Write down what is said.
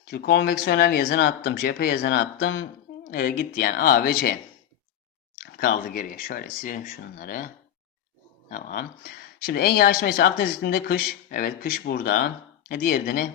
Şimdi konveksiyonel yazanı attım. Cephe yazanı attım. Gitti yani A ve C kaldı geriye. Şöyle silelim şunları. Tamam. Şimdi en yağışlı mevsim Akdeniz ikliminde kış. Evet, kış burada. Diğeri de ne?